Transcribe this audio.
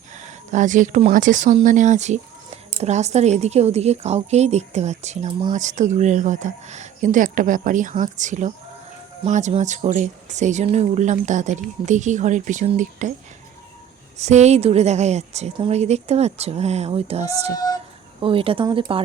তো আজকে একটু মাছের সন্ধানে আছি। তো রাস্তার এদিকে ওদিকে কাউকেই দেখতে পাচ্ছি না, মাছ তো দূরের কথা। কিন্তু একটা ব্যাপারই হাঁকছিল মাছ মাছ করে, সেই জন্যই উঠলাম তাড়াতাড়ি। দেখি ঘরের পিছন দিকটায় সেই দূরে দেখা যাচ্ছে, তোমরা কি দেখতে পাচ্ছ? হ্যাঁ, ওই তো আসছে। ও, এটা তো আমাদের পাড়া।